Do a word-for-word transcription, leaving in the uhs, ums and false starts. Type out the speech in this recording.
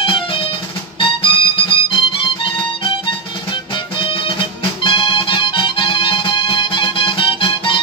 (no speech)